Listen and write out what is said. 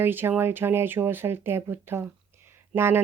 정을 전해 주었을 때부터 나는.